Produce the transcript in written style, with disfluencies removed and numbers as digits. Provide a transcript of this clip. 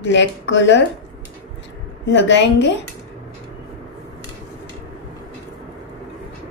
Black colour लगाएंगे।